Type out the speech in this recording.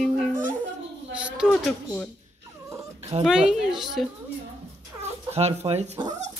Что такое? Боишься? Car fight.